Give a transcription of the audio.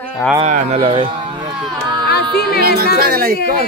Ah, no lo ves. Así me manzana la discordia.